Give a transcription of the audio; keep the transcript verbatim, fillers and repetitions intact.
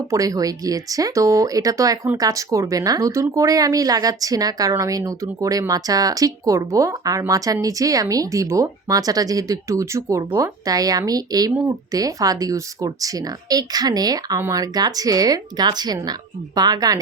উপরে হয়ে গিয়েছে। তো এটা তো এখন কাজ করবে না, নতুন করে আমি লাগাচ্ছি না, কারণ আমি নতুন করে মাচা ঠিক করব আর মাচার নিচেই আমি দিব। মাচাটা যেহেতু একটু উঁচু করব, তাই আমি এই মুহূর্তে ফাঁদ ইউজ করছি না। এখানে আমার গাছের গাছের না বাগানে।